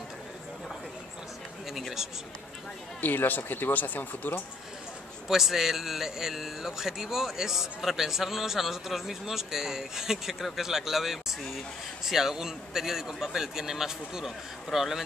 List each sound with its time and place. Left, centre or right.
1.7 s a sound: centre
3.0 s speech: left
5.3 s a man's voice: centre